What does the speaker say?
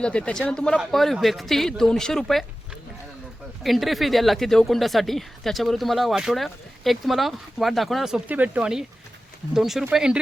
जाते. त्याच्यानंतर तुम्हाला पर व्यक्ती 200 रुपये एंट्री फी द्यायला लागते देवकुंडासाठी. त्याच्याबरोबर तुम्हाला वाटोळ्या एक तुम्हाला वाट दाखवणारा सोबती भेटतो आणि 200 रुपये एंट्री.